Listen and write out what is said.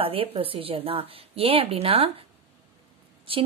அதே ப்ரொசீஜர் தான். ஏன் அப்படின்னா